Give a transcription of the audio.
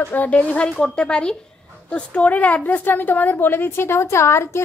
Delivery করতে পারি। তো স্টোরের অ্যাড্রেসটা আমি তোমাদের বলে দিচ্ছি, এটা হচ্ছে আর কে।